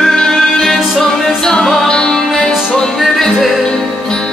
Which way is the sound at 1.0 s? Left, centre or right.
Centre.